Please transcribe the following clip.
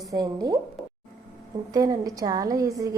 చేసేయండి. ఇంతేనండి, చాలా ఈజీగా.